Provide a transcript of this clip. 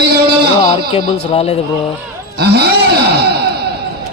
Bro, RK bulls రాలేదు bro. ఆహా!